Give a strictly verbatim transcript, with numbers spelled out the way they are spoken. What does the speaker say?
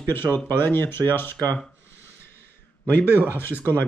Pierwsze odpalenie, przejażdżka. No i była, wszystko.